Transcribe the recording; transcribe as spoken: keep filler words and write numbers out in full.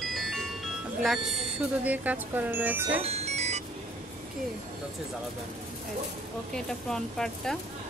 Black সুতো দিয়ে কাজ করা রয়েছে। কি? এটা হচ্ছে জারা ব্র্যান্ড। ওকে, এটা ফ্রন্ট পার্টটা।